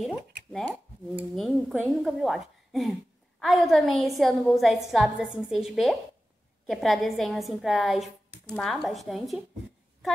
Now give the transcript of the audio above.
Né? Ninguém nunca viu lápis. Aí eu também, esse ano, vou usar esses lápis assim 6B, que é pra desenho, assim, pra espumar bastante.